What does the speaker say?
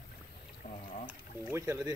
Bubu chela di.